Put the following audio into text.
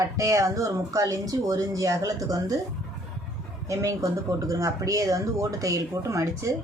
பட்டையை வந்து ஒரு 3/4 இன்ச்சு 1 இன்ச்சு அகலத்துக்கு வந்து எம்மிங்க்கு வந்து போட்டுக்கிறோங்க. அப்படியே இதை வந்து ஓட்டு தையல் போட்டு மடித்து.